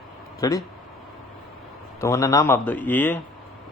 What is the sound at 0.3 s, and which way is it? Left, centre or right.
Speech, centre.